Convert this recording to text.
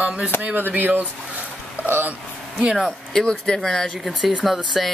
It was made by the Beatles. You know, it looks different, as you can see. It's not the same.